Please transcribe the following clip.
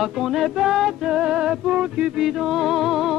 Qu'on est bête pour Cupidon.